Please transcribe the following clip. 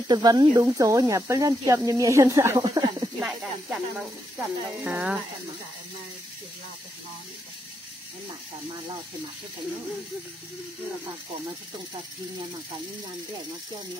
Tư vấn đúng chỗ nhỉ, baac lian jiepv nyei mienh hienx nzauh.